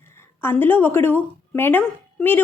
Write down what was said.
అందులో ఒకడు, మేడం మీరు